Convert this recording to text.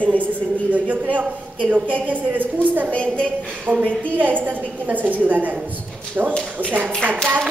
En ese sentido, yo creo que lo que hay que hacer es justamente convertir a estas víctimas en ciudadanos, ¿no? O sea, sacarlos.